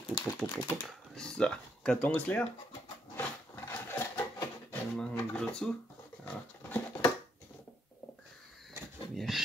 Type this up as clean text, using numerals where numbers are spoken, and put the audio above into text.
Up, up, up, up, up. So, Karton ist leer. Dann machen wir wieder zu. Ja. Wir